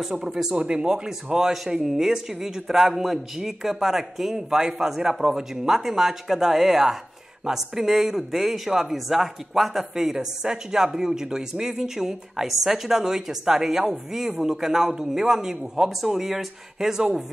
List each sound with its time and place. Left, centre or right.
0.0 s speech: centre
0.6 s speech: right